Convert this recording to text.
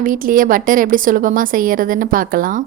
வீட்லேயே பட்டர் எப்படி சுலபமாக செய்யறதுன்னு பார்க்கலாம்.